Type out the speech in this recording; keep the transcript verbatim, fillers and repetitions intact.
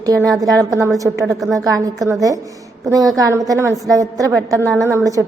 അതിലാണ് ഇപ്പം നമ്മൾ ചുട്ടെടുക്കുന്നത് കാണിക്കുന്നത്. ഇപ്പോൾ നിങ്ങൾ കാണുമ്പോൾ തന്നെ മനസ്സിലാവും എത്ര പെട്ടെന്നാണ് നമ്മൾ ചുട്ട്.